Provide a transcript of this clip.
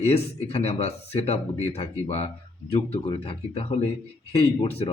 S এখানে আমরা set up দিয়ে থাকি বা যুক্ত করে থাকি, তাহলে এই গোটসের।